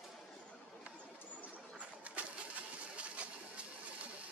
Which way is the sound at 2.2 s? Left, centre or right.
Right.